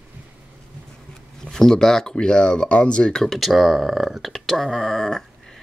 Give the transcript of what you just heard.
From the back, we have Anze Kopitar. Kopitar.